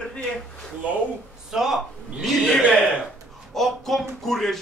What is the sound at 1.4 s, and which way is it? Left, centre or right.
Speech, centre.